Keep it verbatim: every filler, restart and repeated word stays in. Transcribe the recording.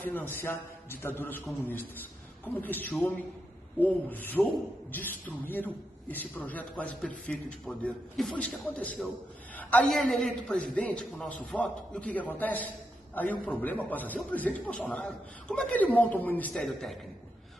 Financiar ditaduras comunistas. Como que este homem ousou destruir esse projeto quase perfeito de poder? E foi isso que aconteceu. Aí ele é eleito presidente com o nosso voto, e o que que acontece? Aí o problema passa a ser o presidente Bolsonaro. Como é que ele monta um ministério técnico?